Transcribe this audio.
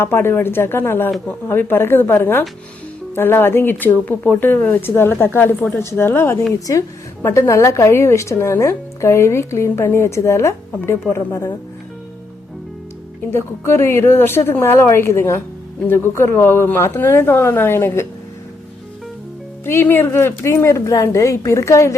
சாப்பாடு வடிஞ்சாக்கா நல்லாயிருக்கும். ஆவி பறக்குது பாருங்க, நல்லா வதங்கிடுச்சு. உப்பு போட்டு வச்சதால, தக்காளி போட்டு வச்சதால வதங்கிடுச்சு. மட்டன் நல்லா கழுவி வச்சிட்டேன் நான். கழுவி க்ளீன் பண்ணி வச்சதால அப்படியே போடுறேன் பாருங்க. இந்த குக்கர் 20 வருஷத்துக்கு மேலே உழைக்குதுங்க. இந்த குக்கர் மாற்றணுன்னே தோணல நான் எனக்கு. ப்ரீமியர் பிராண்டு இப்போ இருக்கா.